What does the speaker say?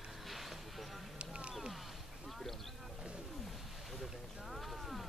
И прям на ходу. Это, конечно, было.